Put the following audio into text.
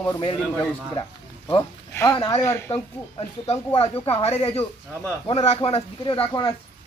મારું મેલડીનું કહેવું છે દીકરા. હો હા, અને હારે હારે કંકુ અને કંકુ વાળા ચોખા હારે રહેજો. કોને રાખવાના છે? દીકરીઓ રાખવાના છે.